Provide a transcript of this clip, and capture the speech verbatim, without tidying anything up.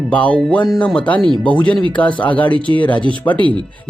बावन्न मतांनी बहुजन विकास आघाडीचे राजेश पाटील.